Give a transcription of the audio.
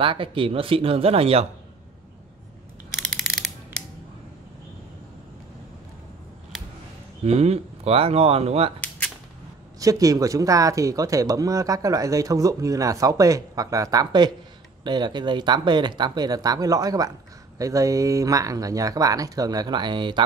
Cái kìm nó xịn hơn rất là nhiều. Quá ngon đúng không ạ? Chiếc kìm của chúng ta thì có thể bấm các cái loại dây thông dụng như là 6P hoặc là 8P. Đây là cái dây 8P này, 8P là 8 cái lõi các bạn. Cái dây mạng ở nhà các bạn ấy thường là cái loại 8.